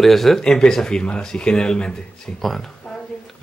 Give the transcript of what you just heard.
¿Podría ser? Empieza a firmar así, generalmente, sí. Bueno.